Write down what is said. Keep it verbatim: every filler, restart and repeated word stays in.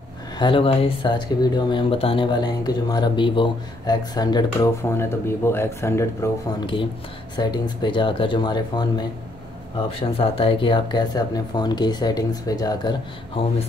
Hello guys, आज के video में हम बताने वाले हैं कि जो हमारा Vivo X hundred Pro phone है, तो Vivo X hundred Pro phone की सेटिंग्स पे जाकर जो हमारे फ़ोन में ऑप्शंस आता है कि आप कैसे अपने फ़ोन की सेटिंग्स पे जाकर होम।